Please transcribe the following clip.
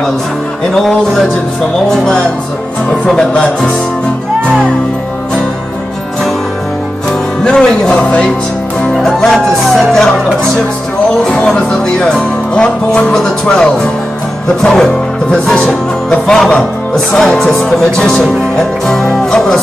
In all legends from all lands were from Atlantis. Knowing her fate, Atlantis set out on ships to all corners of the earth. On board were the 12, the poet, the physician, the farmer, the scientist, the magician, and other.